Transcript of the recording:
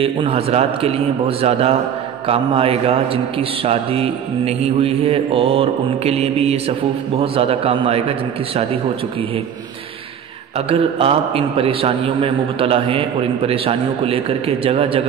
उन हज़रात के लिए बहुत ज़्यादा काम आएगा जिनकी शादी नहीं हुई है, और उनके लिए भी ये सफ़ूफ़ बहुत ज़्यादा काम आएगा जिनकी शादी हो चुकी है। अगर आप इन परेशानियों में मुब्तला हैं और इन परेशानियों को लेकर के जगह जगह।